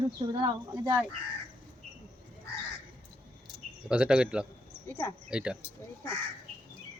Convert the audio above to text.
ঢুকতে হবে, দাঁড়াও, আগে যাই। পাশেরটা গেট লাও। এটা। এইটা। এইটা।